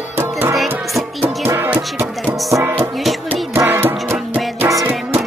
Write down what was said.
Tedek is a Tinguian courtship dance, usually done during wedding ceremony.